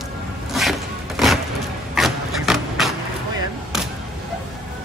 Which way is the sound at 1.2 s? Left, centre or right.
Centre.